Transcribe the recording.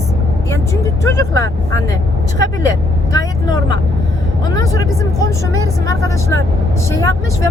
Yani çünkü çocuklar hani çıkabilir. Gayet normal. Ondan sonra bizim komşu meğersem arkadaşlar şey yapmış ve